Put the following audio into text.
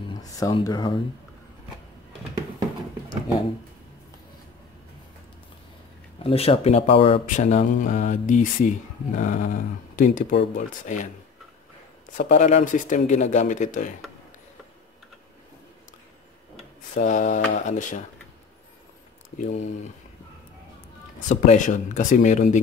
Sounder horn. Ayan. Ano siya, pina-power up siya ng DC na 24 volts. Ayan. Sa fire alarm system ginagamit ito eh. Sa ano siya, yung suppression, kasi meron ding